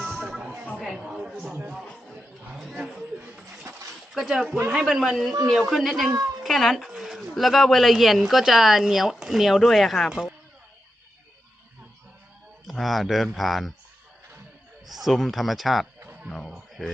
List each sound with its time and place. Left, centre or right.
0.0 s a sound: centre
1.8 s a sound: centre
2.6 s a sound: centre
4.1 s speech: centre
6.9 s pigeon: centre
7.3 s speech: centre
10.1 s speech: centre
12.6 s speech: centre
14.8 s speech: centre